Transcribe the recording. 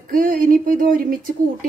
ഇനിയിപ്പോൾ ഇത് ഒരുമിച്ച് കൂട്ടി.